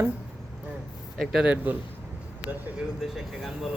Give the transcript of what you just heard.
একটা রেড বুল। দর্শকের উদ্দেশ্যে একটা গান বলো।